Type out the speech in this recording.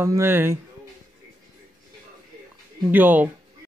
Me. Yo.